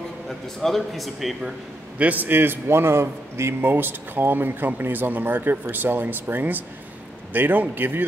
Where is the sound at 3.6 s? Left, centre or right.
Right.